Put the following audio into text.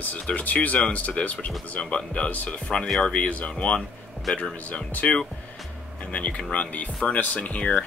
There's two zones to this, which is what the zone button does. So the front of the RV is zone 1, bedroom is zone 2, and then you can run the furnace in here.